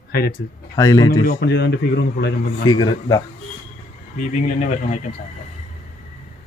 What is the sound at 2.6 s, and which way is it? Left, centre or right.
Speech, centre.